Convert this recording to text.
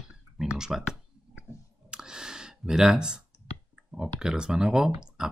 Minus bat. Beraz, oker ez banago, A.